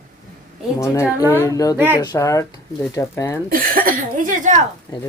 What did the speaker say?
এই যেটা হলো দুইটা শার্ট, দুইটা প্যান্ট। এই যে যাও। এটা।